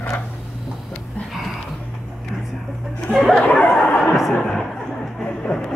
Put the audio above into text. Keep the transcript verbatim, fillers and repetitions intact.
I said that.